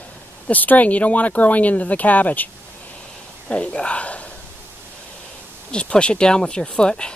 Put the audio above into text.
The string, you don't want it growing into the cabbage. There you go. Just push it down with your foot.